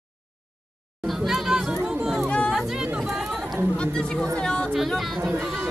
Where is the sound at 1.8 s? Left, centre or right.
Centre.